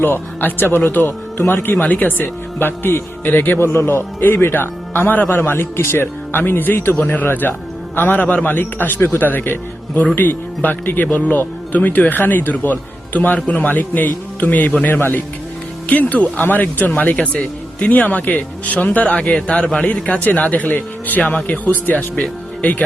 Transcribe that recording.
আচ্ছা বলো তো, তোমার কি মালিক আছে? বাঘটি রেগে বলল, এই বেটা, আমার আবার মালিক কিসের? আমি নিজেই তো বনের রাজা, আমার আবার মালিক আসবে কোথা থেকে? গরুটি বাঘটিকে বলল, তুমি তো এখানেই দুর্বল, তোমার কোনো মালিক নেই, তুমি এই বনের মালিক। কিন্তু আমার একজন মালিক আছে, তিনি আমাকে সন্ধ্যার আগে তার বাড়ির কাছে না দেখলে সে আমাকে খুঁজতে আসবে। এই।